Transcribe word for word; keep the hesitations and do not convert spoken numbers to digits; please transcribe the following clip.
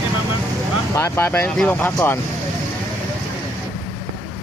ไปไปไปที่โรงพักก่อน